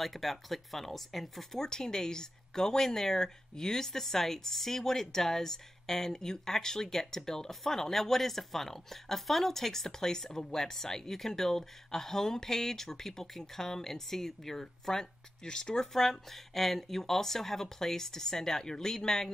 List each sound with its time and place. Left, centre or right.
0.0 s speech: centre
1.6 s speech: left
16.0 s speech: centre